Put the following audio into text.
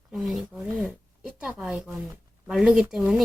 그러면 이거를 이따가 이건 마르기 때문에.